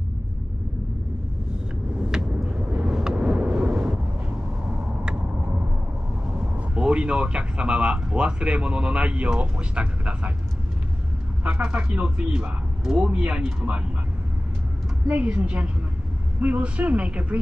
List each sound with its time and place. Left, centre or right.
2.9 s vehicle: centre
3.6 s a sound: centre
6.7 s speech: centre
11.4 s speech: centre
15.0 s speech: centre